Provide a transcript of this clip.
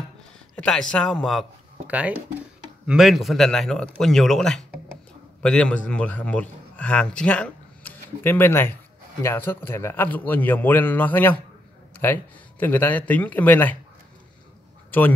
Thế tại sao mà cái main của phân tần này nó có nhiều lỗ này? Bởi vì là một hàng chính hãng. Cái main này nhà sản xuất có thể là áp dụng có nhiều model loa khác nhau. Đấy, thì người ta sẽ tính cái main này cho.